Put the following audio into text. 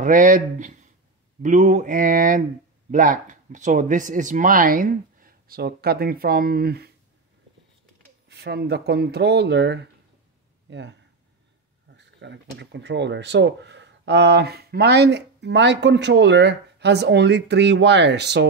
Red, blue, and black. So this is mine. So cutting from the controller, yeah, cutting from the controller. So my controller has only 3 wires. So